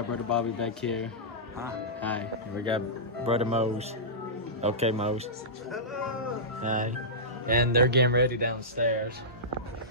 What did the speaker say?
Brother Bobby back here. Hi. Hi. We got Brother Mose. Okay, Mose. Hello. Hi. And they're getting ready downstairs.